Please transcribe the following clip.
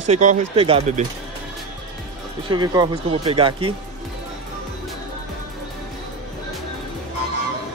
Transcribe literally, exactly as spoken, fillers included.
Sei qual arroz pegar, bebê. Deixa eu ver qual arroz que eu vou pegar aqui.